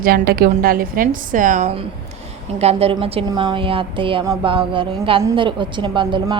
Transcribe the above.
జంటకి ఉండాలి ఫ్రెండ్స్. ఇంకా అందరూ మా చిన్న మామయ్య, అత్తయ్య, మా బావగారు, ఇంకా అందరూ వచ్చిన బంధువులు, మా.